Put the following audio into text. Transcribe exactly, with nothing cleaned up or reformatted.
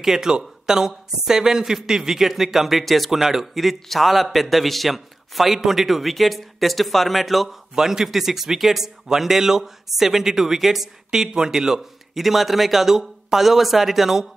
క్రికెట్లో తను seven fifty వికెట్స్ని complete చేసుకున్నాడు. ఇది చాలా పెద్ద విషయం. Five twenty two wickets test ఫార్మాట్లో, one fifty six wickets వన్డేలో, seventy two wickets tea ట్వంటీలో. ఇది మాత్రమే కాదు, పదవసారి తను.